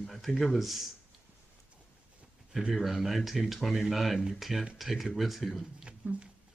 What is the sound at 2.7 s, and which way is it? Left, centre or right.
Speech, centre.